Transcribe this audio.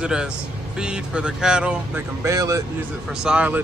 It as feed for their cattle. They can bale it, use it for silage.